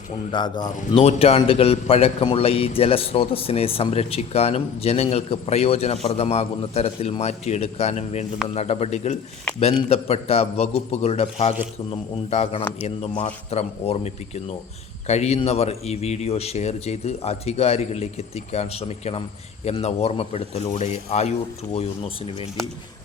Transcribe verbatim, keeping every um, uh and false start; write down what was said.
ഉണ്ടാകാറുണ്ട്. നൂറ്റാണ്ടുകൾ പഴക്കമുള്ള ഈ ജലസ്രോതസ്സിനെ സംരക്ഷിക്കാനും ജനങ്ങൾക്ക് പ്രയോജനപ്രദമാകുന്ന തരത്തിൽ മാറ്റിയെടുക്കാനും വേണ്ടുന്ന നടപടികൾ ബന്ധപ്പെട്ട വകുപ്പുകളുടെ ഭാഗത്തുനിന്നും ഉണ്ടാകണം എന്നു മാത്രം ഓർമ്മിപ്പിക്കുന്നു. കഴിയുന്നവർ ഈ വീഡിയോ ഷെയർ ചെയ്ത് അധികാരികളിലേക്ക് എത്തിക്കാൻ ശ്രമിക്കണം എന്ന ഓർമ്മപ്പെടുത്തലോടെ ആയൂർ ടു ഓയൂർ ന്യൂസിന് വേണ്ടി.